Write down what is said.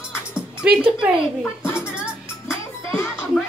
Beat the baby.